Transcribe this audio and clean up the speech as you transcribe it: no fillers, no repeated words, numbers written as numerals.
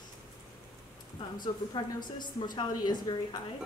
So for prognosis, mortality is very high.